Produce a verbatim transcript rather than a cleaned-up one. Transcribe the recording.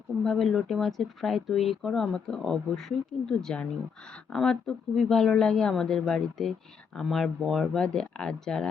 এরকমভাবে লোটে মাছের ফ্রাই তৈরি করো আমাকে অবশ্যই কিন্তু জানিও। আমার তো খুবই ভালো লাগে। আমাদের বাড়িতে আমার বর বাদে আর যারা।